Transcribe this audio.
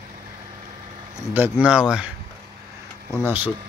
Догнала. У нас вот.